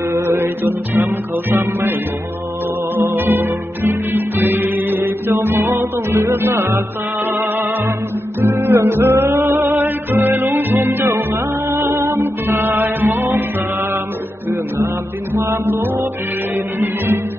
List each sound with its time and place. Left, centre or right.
0.1 s music: right
0.7 s music: right
3.2 s music: right
7.2 s music: right
9.8 s music: right
15.4 s music: right
15.7 s music: right